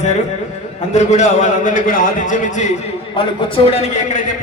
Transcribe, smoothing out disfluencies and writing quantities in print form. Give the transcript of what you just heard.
అందరూ కూడా వాళ్ళందరినీ కూడా ఆతిథ్యం ఇచ్చి వాళ్ళు కూర్చోవడానికి ఎక్కడైతే.